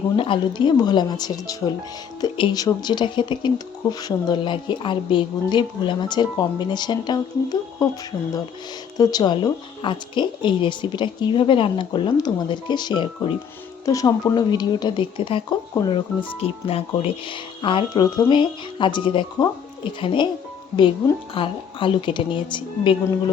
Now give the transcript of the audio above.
বেগুন আলু দিয়ে ভোলা মাছের ঝোল। তো এই সবজিটা খেতে কিন্তু খুব সুন্দর লাগে, আর বেগুন দিয়ে ভোলা মাছের কম্বিনেশনটাও কিন্তু খুব সুন্দর। তো চলো আজকে এই রেসিপিটা কীভাবে রান্না করলাম তোমাদেরকে শেয়ার করি। তো সম্পূর্ণ ভিডিওটা দেখতে থাকো, কোনো রকম স্কিপ না করে। আর প্রথমে আজকে দেখো এখানে বেগুন আর আলু কেটে নিয়েছি। বেগুনগুলো।